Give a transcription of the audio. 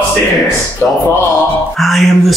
Upstairs. Don't fall. I am the